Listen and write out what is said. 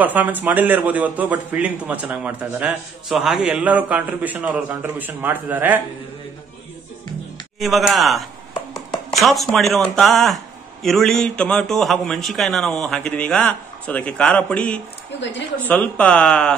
Performance ಮಾಡಿಲ್ಲೇ ಇರ್ಬೋದು ಇವತ್ತು, but fielding ತುಂಬಾ ಚೆನ್ನಾಗಿ ಮಾಡ್ತಾ ಇದ್ದಾರೆ. ಸೊ ಹಾಗೆ ಎಲ್ಲರೂ ಕಾಂಟ್ರಿಬ್ಯೂಷನ್ ಅವ್ರವ್ರ ಕಾಂಟ್ರಿಬ್ಯೂಷನ್ ಮಾಡ್ತಿದ್ದಾರೆ. ಇವಾಗ ಚಾಪ್ಸ್ ಮಾಡಿರುವಂತ ಈರುಳ್ಳಿ, ಟೊಮೆಟೊ ಹಾಗೂ ಮೆಣಸಿನಕಾಯಿನ ನಾವು ಹಾಕಿದ್ವಿ ಈಗ. ಸೊ ಅದಕ್ಕೆ ಖಾರ ಪುಡಿ, ಸ್ವಲ್ಪ.